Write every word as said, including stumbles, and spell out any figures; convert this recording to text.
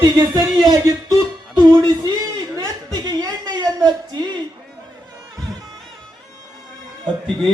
ಅತ್ತಿಗೆ ಸರಿಯಾಗಿ ತುತ್ತು ಉಣಿಸಿ, ನೆತ್ತಿಗೆ ಎಣ್ಣೆಯನ್ನು ಹಚ್ಚಿ ಅತ್ತಿಗೆ.